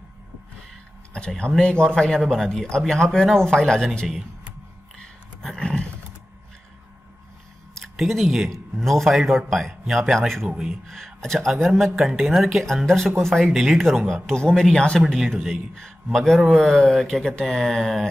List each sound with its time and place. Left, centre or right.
1.1 s a man's voice: centre
4.9 s a sound: centre
7.9 s speech: centre
10.5 s speech: centre
10.9 s a man's voice: centre
13.5 s speech: centre
13.7 s a man's voice: centre